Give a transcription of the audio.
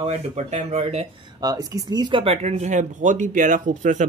हुआ है, दुपट्टा एम्ब्रॉयडर्ड है। इसकी स्लीव का पैटर्न जो है बहुत ही प्यारा खूबसूरत सा।